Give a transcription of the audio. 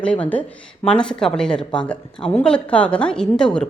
வந்து மனசு கவலையில் இருப்பாங்க. அவங்களுக்காக தான் இந்த ஒரு.